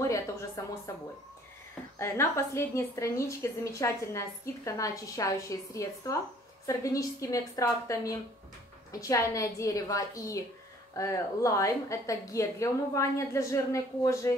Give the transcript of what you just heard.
Это уже само собой. На последней страничке замечательная скидка на очищающие средства с органическими экстрактами, чайное дерево и лайм. Это гель для умывания для жирной кожи.